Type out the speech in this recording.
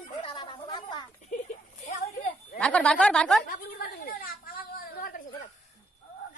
বার কর, বার কর, বার কর।